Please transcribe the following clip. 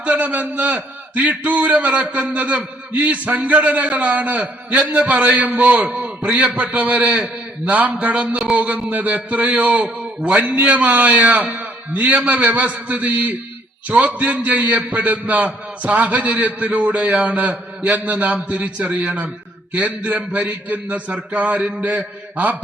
നടത്തണമെന്ന് തീട്ടൂരമിറക്കുന്നതും ഈ സംഘടനകളാണ് എന്ന് പറയുമ്പോൾ പ്രിയപ്പെട്ടവരെ, നാം കടന്നു പോകുന്നത് എത്രയോ വന്യമായ നിയമവ്യവസ്ഥിതി ചോദ്യം ചെയ്യപ്പെടുന്ന സാഹചര്യത്തിലൂടെയാണ് എന്ന് നാം തിരിച്ചറിയണം. കേന്ദ്രം ഭരിക്കുന്ന സർക്കാരിന്റെ ആ